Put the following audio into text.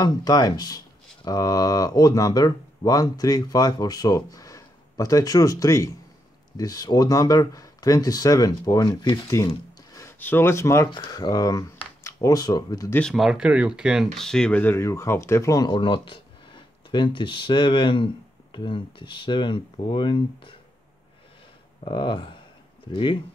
Times odd number, 1, 3, 5 or so, but I choose 3, this odd number, 27.15. So let's mark also with this marker. You can see whether you have Teflon or not. 27 27.3.